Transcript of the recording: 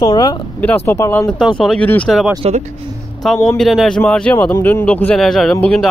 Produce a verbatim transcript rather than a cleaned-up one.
Sonra biraz toparlandıktan sonra yürüyüşlere başladık. Tam on bir enerjimi harcayamadım. Dün dokuz enerji harcadım. Bugün de